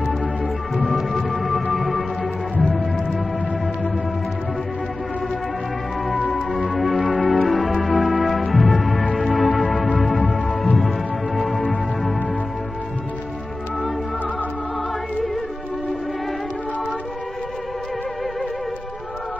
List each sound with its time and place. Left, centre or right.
0.8 s music: centre
6.1 s music: left
7.1 s music: centre